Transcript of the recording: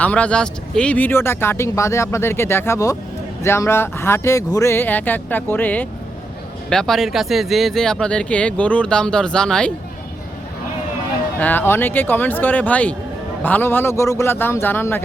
আমরা জাস্ট এই ভিডিওটা কাটিং বাদে আপনাদেরকে দেখাবো যে আমরা হাটে ঘুরে এক একটা করে ব্যাপারীর কাছে যে যে আপনাদেরকে গরুর দাম দর জানাই। অনেকে কমেন্টস করে, ভাই ভালো ভালো গরুগুলার দাম জানান না।